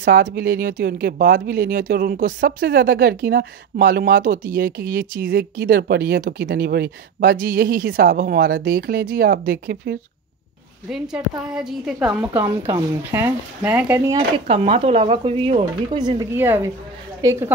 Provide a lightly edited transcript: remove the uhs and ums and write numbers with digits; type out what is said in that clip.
साथ भी लेनी होती है, उनके बाद भी लेनी होती है और उनको सबसे ज़्यादा घर की ना मालूमात होती है कि ये चीज़ें किधर पड़ी हैं तो किधर नहीं पड़ी। बस जी, यही हिसाब हमारा, देख लें जी आप, देखें फिर। दिन चढ़ता है जी ਤੇ ਕੰਮ ਕੰਮ ਕੰਮ ਹੈ। ਮੈਂ ਕਹਿੰਦੀ ਹਾਂ ਕਿ ਕੰਮਾਂ ਤੋਂ ਇਲਾਵਾ ਕੋਈ ਵੀ ਹੋਰ ਵੀ ਕੋਈ ਜ਼ਿੰਦਗੀ ਹੈ ਵੇ ਇੱਕ।